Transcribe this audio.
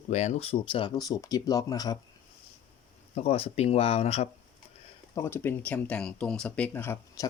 แหวนลูกสูบสลักลูกสูบกิ๊บล็อกนะครับ แล้วก็สปริงวาลนะครับ แล้วก็จะเป็นแคมแต่งตรงสเปคนะครับชัก